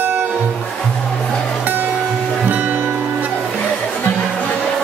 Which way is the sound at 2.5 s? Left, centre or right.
Right.